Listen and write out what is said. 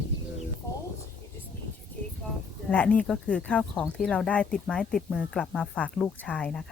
Folds, you just need to take off the และนี่ก็คือข้าวของที่เราได้ติดไม้ติดมือกลับมาฝากลูกชายนะคะ